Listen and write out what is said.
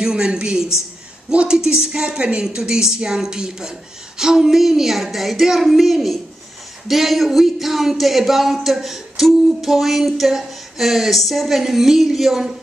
Human beings. What it is happening to these young people? How many are they? There are many. We count about 2.7 million.